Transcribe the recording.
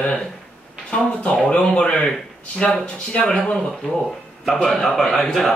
처음부터 어려운 거를 시작을 해보는 것도 나빠요, 나빠요. 아니, 굉장히.